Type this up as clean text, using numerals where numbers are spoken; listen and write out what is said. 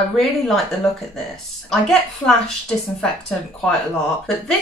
I really like the look at this. I get Flash disinfectant quite a lot, but this